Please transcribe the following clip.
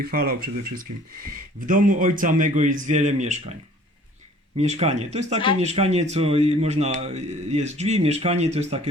Wychwalał przede wszystkim. W domu Ojca mego jest wiele mieszkań. Mieszkanie. To jest takie mieszkanie, co można, jest drzwi, mieszkanie to jest takie.